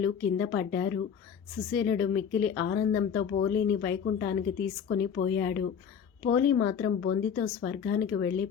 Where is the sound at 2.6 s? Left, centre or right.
Left.